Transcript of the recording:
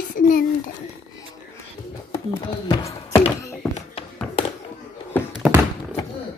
En anden den.